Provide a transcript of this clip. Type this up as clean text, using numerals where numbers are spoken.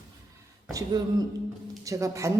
지금 제가 반